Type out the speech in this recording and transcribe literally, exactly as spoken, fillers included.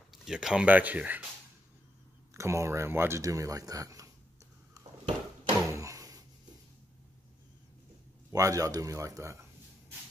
You come back here. Come on, Ram. Why'd you do me like that? Boom. Why'd y'all do me like that?